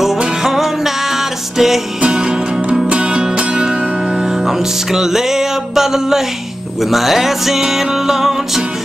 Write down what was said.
Going home now to stay. I'm just gonna lay up by the lake with my ass in a lawn chair.